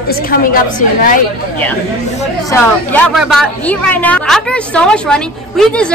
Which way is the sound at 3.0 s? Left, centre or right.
Centre.